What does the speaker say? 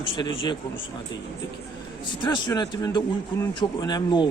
Yükseleceği konusuna değindik. Stres yönetiminde uykunun çok önemli olduğu.